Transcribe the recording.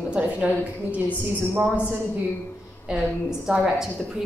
I don't know if you know the comedian Susan Morrison, who is director of the